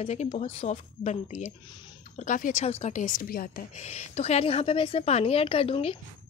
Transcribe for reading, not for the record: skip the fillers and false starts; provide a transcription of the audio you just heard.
कि बहुत सॉफ्ट बनती है और काफ़ी अच्छा उसका टेस्ट भी आता है। तो खैर यहाँ पे मैं इसमें पानी ऐड कर दूँगी।